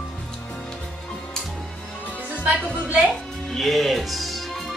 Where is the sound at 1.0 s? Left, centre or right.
Centre.